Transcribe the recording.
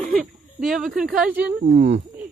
Do you have a concussion?